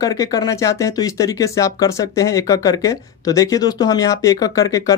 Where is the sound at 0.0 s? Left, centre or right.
Centre.